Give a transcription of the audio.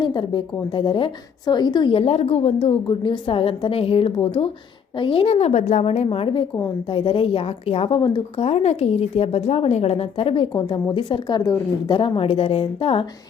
ತರಬೇಕು ಅಂತ ಇದ್ದಾರೆ. ಸೊ ಇದು ಎಲ್ಲರಿಗೂ ಒಂದು ಗುಡ್ ನ್ಯೂಸ್ ಅಂತಲೇ ಹೇಳ್ಬೋದು. ಏನೆಲ್ಲ ಬದಲಾವಣೆ ಮಾಡಬೇಕು ಅಂತ ಇದ್ದಾರೆ, ಯಾವ ಒಂದು ಕಾರಣಕ್ಕೆ ಈ ರೀತಿಯ ಬದಲಾವಣೆಗಳನ್ನು ತರಬೇಕು ಅಂತ ಮೋದಿ ಸರ್ಕಾರದವರು ನಿರ್ಧಾರ ಮಾಡಿದ್ದಾರೆ ಅಂತ.